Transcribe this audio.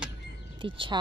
Thì cha.